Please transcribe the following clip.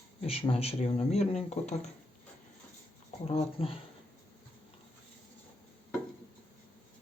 Більш-менш рівномірненько так, акуратно.